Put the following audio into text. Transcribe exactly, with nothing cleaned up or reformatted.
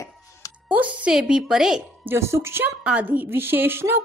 उससे भी परे जो सूक्ष्म आदि विशेषणों।